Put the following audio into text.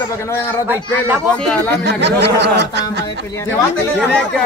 Para que no vayan a agarrar del pelo, cuánta lámina quedó. Llévatele.